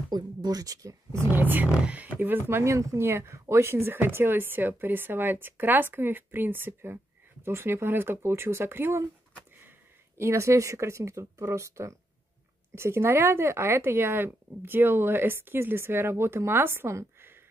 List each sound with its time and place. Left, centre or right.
0.1 s speech: right
1.3 s speech: right